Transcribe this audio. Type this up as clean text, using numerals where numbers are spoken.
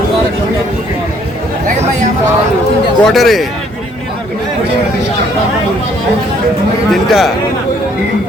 কোয়ার্টারে তিনটা।